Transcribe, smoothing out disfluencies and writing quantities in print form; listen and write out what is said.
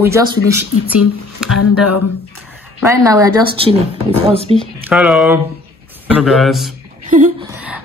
We just finished eating and right now we are just chilling with Osby. Hello. Hello guys.